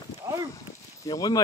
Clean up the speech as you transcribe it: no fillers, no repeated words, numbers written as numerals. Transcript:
Yeah, we may.